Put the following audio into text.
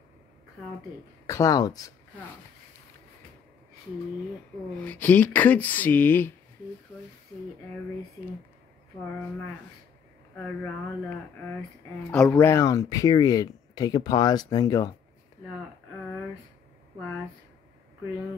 Cloudy. Clouds. Clouds. He could see. He could see everything for miles around the earth and around, period. Take a pause, then go. The earth was green.